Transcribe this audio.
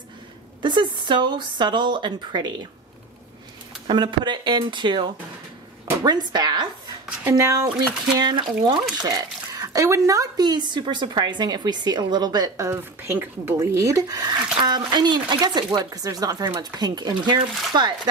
This is so subtle and pretty. I'm gonna put it into a rinse bath, and now we can wash it. It would not be super surprising if we see a little bit of pink bleed. I mean, I guess it would because there's not very much pink in here, but